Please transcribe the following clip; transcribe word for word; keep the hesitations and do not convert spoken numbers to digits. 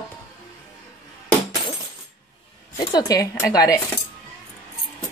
It's okay, I got it.